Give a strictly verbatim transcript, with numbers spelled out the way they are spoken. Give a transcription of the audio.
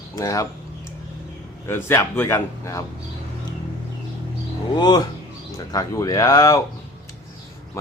นะครับ เออแซ่บด้วยกันนะครับ โอ้ยจะคักอยู่แล้ว